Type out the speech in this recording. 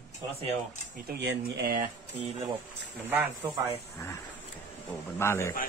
โซลาร์เซลล์มีตู้เย็น มีแอร์ มีระบบเหมือนบ้านทั่วไป โอ้เหมือนบ้านเลย